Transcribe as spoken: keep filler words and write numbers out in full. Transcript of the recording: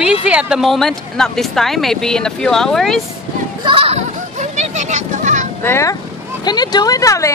Busy at the moment, not this time, maybe in a few hours. There. Can you do it, darling?